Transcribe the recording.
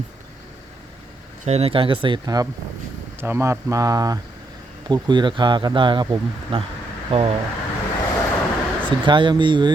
ใช้ในการเกษตรนะครับ สามารถมา พูดคุยราคากันได้ครับผมนะก็ สินค้ายังมีอยู่